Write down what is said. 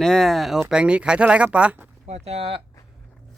เนี่ยโอ้แปลงนี้ขายเท่าไหร่ครับป๋า ว่าจะ